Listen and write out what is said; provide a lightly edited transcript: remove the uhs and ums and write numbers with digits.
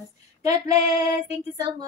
God bless! Thank you so much.